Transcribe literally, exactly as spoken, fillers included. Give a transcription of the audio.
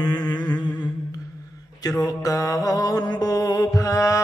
ជ្រកកោនបូផា។